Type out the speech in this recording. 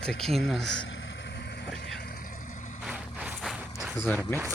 Такий у нас бур'ян. Так, зараз.